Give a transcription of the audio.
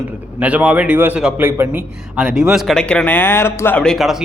இருக்குது. நிஜமாவே டிவோர்ஸுக்கு அப்ளை பண்ணி அந்த டிவோர்ஸ் கிடைக்கிற நேரத்தில் அப்படியே கடைசி.